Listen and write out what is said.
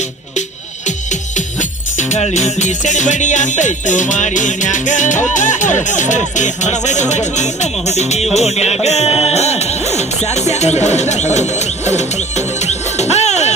ಕಳಿ ಬೀಸಡಿ ಬಡಿ ಅಂತೈತು ಮಾರಿ ಮ್ಯಾಗ, ಸರ್ಸಿ ಹಾಸಡಿ ಬನ್ನಿ ನಮ್ಮ ಹುಡುಗಿ ಓಣ್ಯಾಗ.